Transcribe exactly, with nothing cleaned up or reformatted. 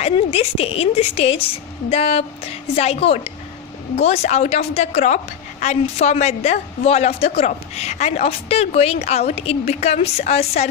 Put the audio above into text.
In this, in this stage, the zygote goes out of the crop and form at the wall of the crop, and after going out it becomes a circle.